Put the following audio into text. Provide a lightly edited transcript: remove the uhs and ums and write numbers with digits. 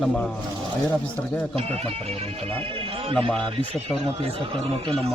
ನಮ್ಮ higher ಆಫೀಸರ್ಗೆ complaint ಮಾಡ್ತಾರೆ ಇವರು ಒಂದ್ಸಲ. ನಮ್ಮ DCF ಅವರು ಮತ್ತು ACF ಅವರು ಮತ್ತು ನಮ್ಮ.